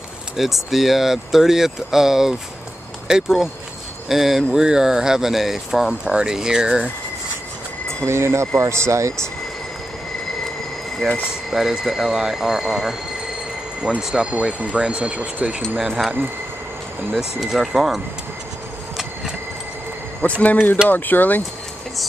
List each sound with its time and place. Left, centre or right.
0.4 s speech: centre
7.9 s speech: right
11.0 s speech: centre
17.2 s speech: centre
20.2 s speech: left